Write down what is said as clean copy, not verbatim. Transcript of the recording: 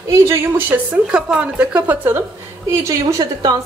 İyice yumuşasın. Kapağını da kapatalım. İyice yumuşadıktan